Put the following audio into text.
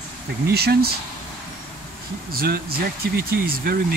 Technicians. The activity is very